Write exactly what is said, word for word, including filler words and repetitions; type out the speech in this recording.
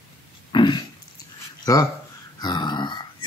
가 아,